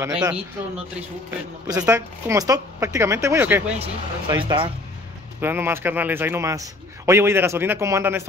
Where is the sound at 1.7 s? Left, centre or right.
Centre.